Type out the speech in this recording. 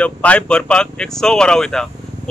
Pipe भरपाक एक 6 वरां वयता.